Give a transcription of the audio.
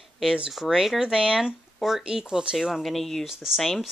Is greater than or equal to, I'm going to use the same